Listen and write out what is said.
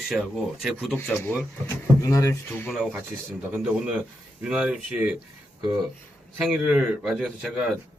씨하고 제 구독자분 윤하림 씨 두 분하고 같이 있습니다. 근데 오늘 윤하림 씨 그 생일을 맞이해서 제가